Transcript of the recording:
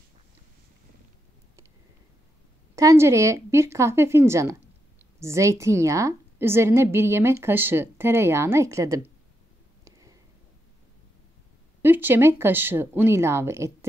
Tencereye bir kahve fincanı zeytinyağı, üzerine bir yemek kaşığı tereyağını ekledim. 3 yemek kaşığı un ilave ettim.